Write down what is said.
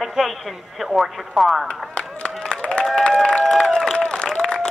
Dedication to Orchard Farm.